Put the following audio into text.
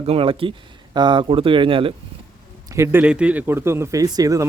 ഇളക്കി കൊടുത്തു കഴിഞ്ഞാൽ ഹെഡ് ലേത്തി കൊടുത്ത് ഒന്ന് ഫേസ് ചെയ്ത്.